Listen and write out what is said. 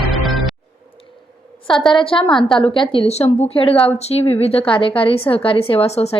साताऱ्याच्या माण तालुक्यातील शंभूखेड गावची विविध कार्यकारी सहकारी सेवा सोसायटी.